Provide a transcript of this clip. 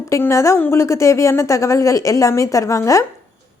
கூப்பிட்டிங்கன்னா தான் உங்களுக்கு தேவையான தகவல்கள் எல்லாமே தருவாங்க.